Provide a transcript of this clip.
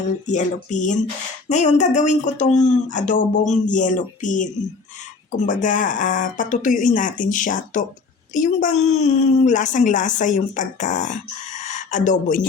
Yellow pin. Ngayon, gagawin ko tong adobong yellow pin. Kumbaga, patutuyuin natin siya. Yung bang lasang-lasa yung pagka adobo niya.